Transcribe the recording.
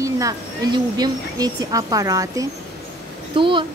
Сильно любим эти аппараты, то